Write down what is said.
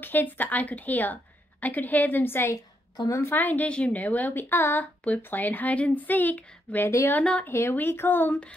Kids that I could hear. I could hear them say, "Come and find us, you know where we are. We're playing hide and seek. Ready or not, here we come."